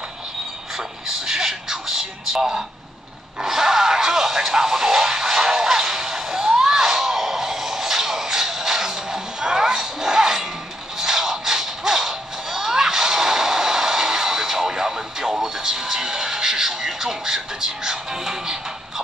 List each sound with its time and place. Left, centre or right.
0.7 s speech: centre
3.4 s a sound: centre
11.0 s music: centre